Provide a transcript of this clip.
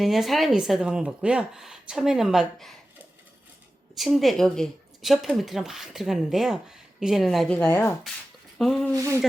사람이 있어도 막 먹고요. 처음에는 막 침대 여기 소파 밑으로 막 들어갔는데요. 이제는 나비가요. 혼자.